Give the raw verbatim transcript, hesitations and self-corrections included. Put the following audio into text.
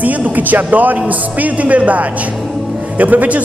Que te adore em espírito e em verdade. Eu profetizo.